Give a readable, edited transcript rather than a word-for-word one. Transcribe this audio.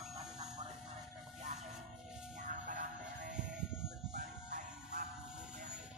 Bari korek-korek jahe nyaang barang bere geus balik ka imah kudu bere.